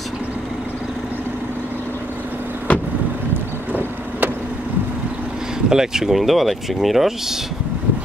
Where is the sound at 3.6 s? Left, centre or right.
Right.